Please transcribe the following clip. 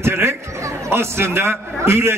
Üreterek aslında.